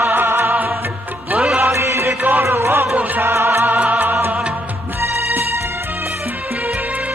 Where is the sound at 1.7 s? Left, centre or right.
Right.